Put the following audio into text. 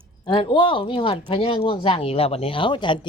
อันนั้นโอ้มีหอดพญางวงสร้างอีกแล้วบัดนี้เอาอาจารย์